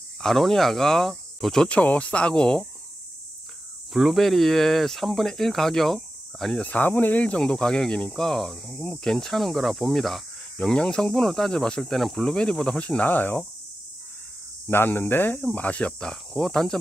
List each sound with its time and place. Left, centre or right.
0.2 s speech: centre
1.7 s speech: centre
3.9 s speech: centre
6.6 s speech: left
14.7 s speech: left; by 16.7 s centre